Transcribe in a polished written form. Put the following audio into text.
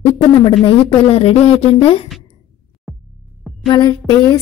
ഇപ്പം നമ്മുടെ നെയ്യപ്പം എല്ലാം റെഡി ആയിട്ടുണ്ട്. വളരെ.